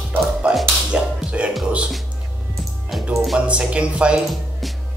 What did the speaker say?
Yeah, so here it goes. And to open second file.